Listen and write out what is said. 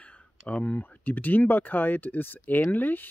Die Bedienbarkeit ist ähnlich.